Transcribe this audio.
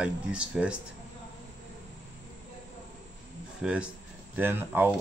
Like this first, then I'll